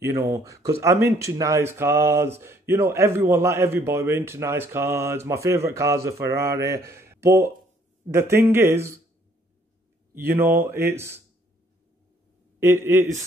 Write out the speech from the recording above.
You know, because I'm into nice cars. You know, everyone, like everybody, we're into nice cars. My favorite cars are Ferrari. But the thing is, you know, it's